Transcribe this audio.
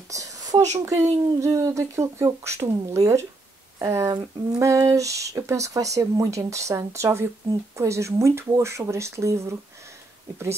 Foge um bocadinho daquilo que eu costumo ler, mas eu penso que vai ser muito interessante. Já ouvi coisas muito boas sobre este livro e por isso.